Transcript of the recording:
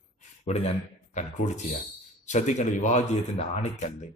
ഇവിടെ ഞാൻ കൺക്ലൂഡ് ചെയ്യാം. ശ്രദ്ധിക്കേണ്ട വിവാഹ ജീവിതത്തിന്റെ ആണിക്കല്ല്.